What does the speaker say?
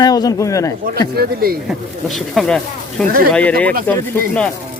হ্যাঁ, ওজন কমবে না। দর্শক, আমরা শুনছি ভাইয়ের একদম শুকনা।